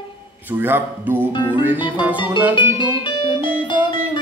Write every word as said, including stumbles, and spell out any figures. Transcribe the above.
So you have do, do, re, mi, fa, sol, la, ti, do, re, mi, fa, mi, re.